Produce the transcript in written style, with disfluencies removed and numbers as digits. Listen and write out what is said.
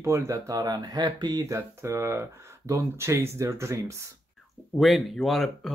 That are unhappy, that don't chase their dreams. When you are